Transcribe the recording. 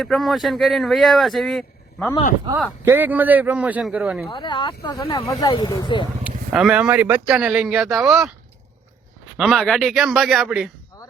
Promotion કરીને વહી આવ્યા છે એવી. મામા, કેવી મજા આવી પ્રમોશન કરવાની? અરે, આજ તો છે ને મજા આવી ગઈ છે. અમે અમારી બચ્ચાને લઈને ગયા હતા હો. મામા, ગાડી કેમ ભાગે આપડી?